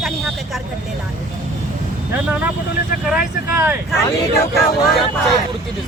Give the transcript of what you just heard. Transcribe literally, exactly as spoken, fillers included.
ठिकाणी हा प्रकार घडलेला आहे. या नाना पटोलेचं करायचं काय? खाली डोकं वर. पुरती.